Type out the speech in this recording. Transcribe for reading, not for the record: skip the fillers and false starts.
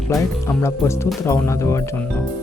Flight, আমরা প্রস্তুত রওনা দেওয়ার জন্য।